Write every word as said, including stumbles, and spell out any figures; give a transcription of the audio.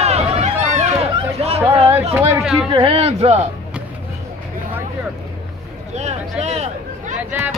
It's all right. It's a way to keep your hands up. Jab, jab. Jab.